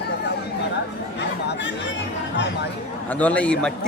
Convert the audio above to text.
అందువల్ల ఈ మట్టి.